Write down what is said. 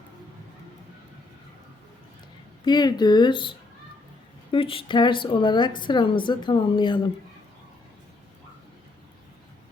Bir düz, 3 ters olarak sıramızı tamamlayalım.